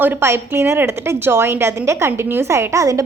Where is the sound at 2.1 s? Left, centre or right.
Right.